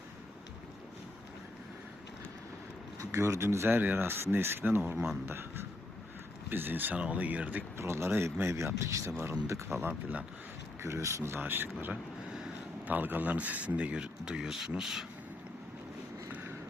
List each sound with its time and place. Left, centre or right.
3.0 s speech: right
6.5 s speech: right
7.8 s speech: right
11.3 s speech: right; by 15.0 s centre